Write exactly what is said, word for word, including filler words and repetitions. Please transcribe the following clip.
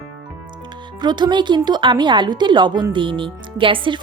প্রথমেই কিন্তু আমি আলুতে লবণ দিইনি। গ্যাসের।